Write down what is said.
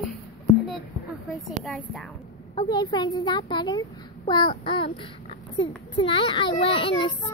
And then I'll place you guys down. Okay, friends, is that better? Well, tonight I went in the